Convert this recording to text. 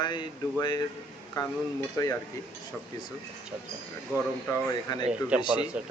দুবাইয়ের কানুন মতোই আর কি সব কিছু। আচ্ছা আচ্ছা। গরমটাও এখানে একটু বেশি।